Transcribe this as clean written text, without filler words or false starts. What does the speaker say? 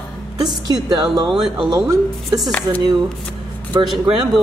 This is cute, the Alolan? This is the new version. Granbull.